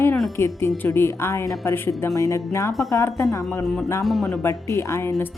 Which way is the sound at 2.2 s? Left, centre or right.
Left.